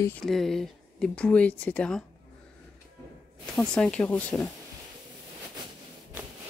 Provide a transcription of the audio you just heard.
Les bouées, etc. 35 € ceux-là.